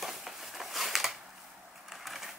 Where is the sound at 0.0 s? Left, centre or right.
Centre.